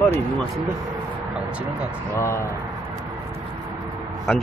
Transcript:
마리 있는 것 같은데? 방금 찌른 것 같은데. 와. 안.